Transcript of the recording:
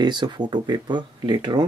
Place a photo paper later on.